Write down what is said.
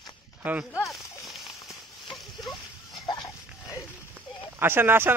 Hong. Asan, asan.